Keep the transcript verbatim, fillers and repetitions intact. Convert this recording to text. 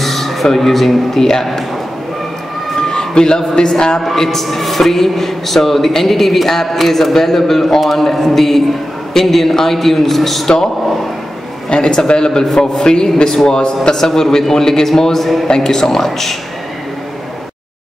For using the app. We love this app, it's free. So the N D T V app is available on the Indian iTunes store and it's available for free. This was Tasawwur with Only Gizmos. Thank you so much.